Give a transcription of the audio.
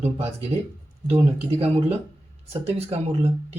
5 गेले 2, किती काम उरलं? 27 काम उरलं. ठीक.